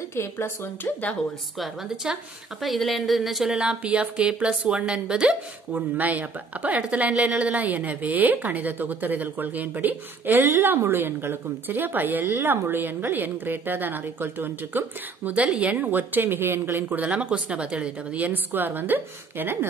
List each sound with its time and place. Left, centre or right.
0.1 s speech: left
2.0 s a woman's voice: centre
2.6 s speech: centre
3.5 s a woman's voice: centre
5.7 s speech: right
15.3 s speech: centre; by 19.7 s right